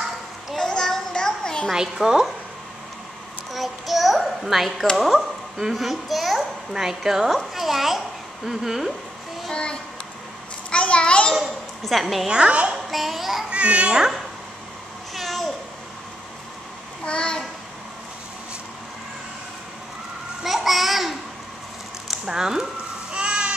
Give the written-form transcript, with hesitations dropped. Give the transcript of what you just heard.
Michael. Michael. Mm-hmm. Michael. Ai vậy? Mm-hmm. Ai vậy? Is that Maya? Mẹ. Maya. Hai. Ba. Bé Bam. Bum.